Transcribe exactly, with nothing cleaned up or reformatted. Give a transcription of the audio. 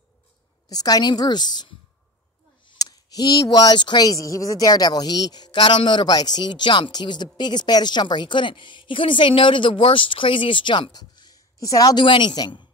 This guy named Bruce. He was crazy. He was a daredevil. He got on motorbikes. He jumped. He was the biggest, baddest jumper. He couldn't, he couldn't say no to the worst, craziest jump. He said, I'll do anything.